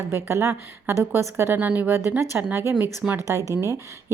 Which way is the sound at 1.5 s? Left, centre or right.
Right.